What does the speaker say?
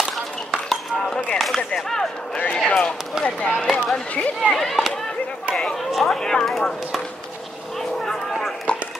Wow, look at them. There you go. Look at them. They're gonna cheat. That's okay. All style.